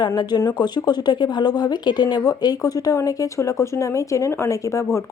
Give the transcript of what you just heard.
রান্নার জন্য কচুটাকে ভালোভাবে কেটে নেব। এই কচুটা অনেকে ছোলা কচু নামেই চেনেন, অনেকে বা ভোট।